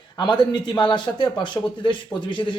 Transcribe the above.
আমাদের নীতিমালার সাথে পার্শ্ববর্তী দেশ, প্রতিবেশী দেশের।